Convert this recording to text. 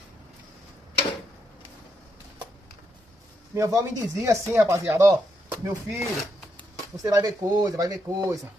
Minha avó me dizia assim, rapaziada, ó, meu filho, você vai ver coisa, vai ver coisa.